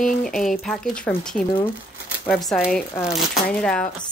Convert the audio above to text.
A package from Temu website. We're trying it out.